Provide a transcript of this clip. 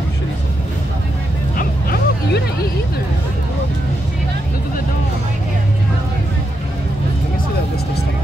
You should eat something. I don't. You didn't eat either. Look at the dog. Let me see that list of stuff.